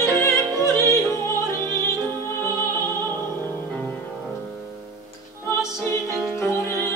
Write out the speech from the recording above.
뿌리오리다. 가시는.